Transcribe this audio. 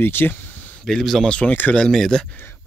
Ki belli bir zaman sonra körelmeye de.